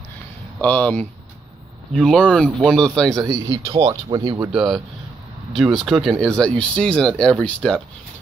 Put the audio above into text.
You learn one of the things that he taught when he would do his cooking is that you season at every step.